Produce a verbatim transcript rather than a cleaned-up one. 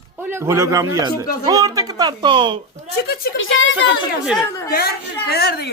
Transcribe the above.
Hologramlı geldi. Orta tatto. Çıkı çıkı Bir tane daha Çıkı çıkı geliyor. Fener, Fener de.